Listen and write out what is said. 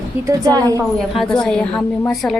इथं जो आहे, पाहूया हा जो आहे हा मी मसाला.